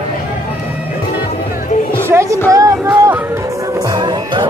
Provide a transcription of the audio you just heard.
Shake it down, girl.